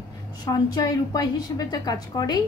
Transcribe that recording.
সঞ্চয়ের উপায় হিসেবে তো কাজ করেই।